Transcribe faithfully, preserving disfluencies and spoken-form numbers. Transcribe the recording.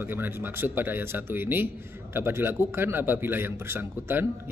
Sebagaimana dimaksud pada ayat satu ini dapat dilakukan apabila yang bersangkutan.